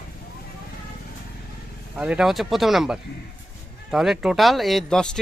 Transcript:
আর এটা হচ্ছে প্রথম নাম্বার। তাহলে টোটাল এই 10টি।